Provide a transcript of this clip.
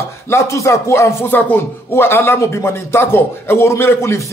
Látúnṣàkú ànfúsàkùn wà álámù bímọ ní takọ̀. Ẹ wo orú miracle leaves.